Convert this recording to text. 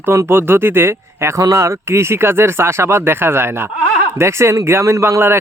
নতুন পদ্ধতিতে এখন আর কৃষিকাজের চাষাবাদ দেখা যায় না। দেখছেন গ্রামীণ বাংলার।